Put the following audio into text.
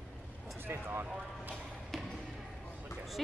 She stands on it. Look at her.